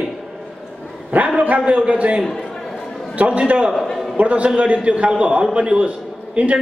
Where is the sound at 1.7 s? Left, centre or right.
Right.